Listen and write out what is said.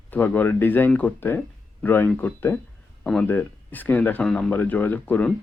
অথবা ঘরের ডিজাইন করতে, ড্রয়িং করতে আমাদের স্ক্রিনে দেখানো নাম্বারে যোগাযোগ করুন।